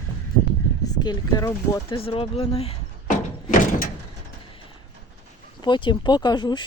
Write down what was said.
Скільки роботи зроблено. Потім покажу.